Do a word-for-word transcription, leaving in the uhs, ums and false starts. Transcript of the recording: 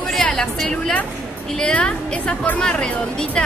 Cubre a la célula y le da esa forma redondita.